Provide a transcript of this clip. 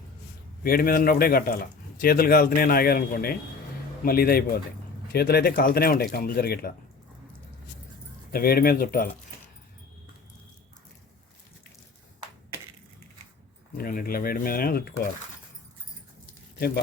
వేడి మీద ఉన్నప్పుడే కట్టాలి. చేతులు కాలుతూనే నాగారనుకోండి మళ్ళీ ఇది అయిపోద్ది. చేతులు అయితే కాలుతూనే ఉంటాయి కంపల్సరీగా. ఇట్లా వేడి మీద చుట్టాలి. ఇట్లా వేడి మీదనే చుట్టుకోవాలి.